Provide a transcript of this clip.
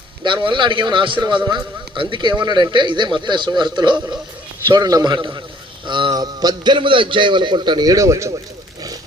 దానివల్ల ఆడికి ఏమైనా ఆశీర్వాదమా? అందుకే ఏమన్నాడంటే ఇదే మత్తయి సువార్తలో చూడండి అన్నమాట, 18వ అధ్యాయం అనుకుంటాను, 7వ వచనం.